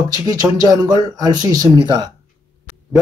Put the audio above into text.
법칙이 존재하는 걸 알 수 있습니다.